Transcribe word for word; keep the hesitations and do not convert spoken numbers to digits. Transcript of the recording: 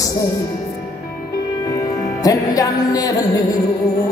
Saved, and I never knew.